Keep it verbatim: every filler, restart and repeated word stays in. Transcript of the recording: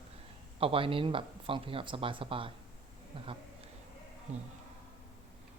เอาไว้เน้นแบบฟังเพลงแบบสบายๆนะครับ นี่